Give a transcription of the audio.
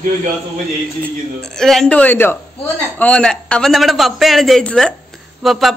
Joseph ജയിച്ചിരിക്കുന്നു. 2 പോയിന്റോ? 3. 3. അപ്പൊ നമ്മുടെ പപ്പയാണ് ജയിച്ചത്. അപ്പൊ.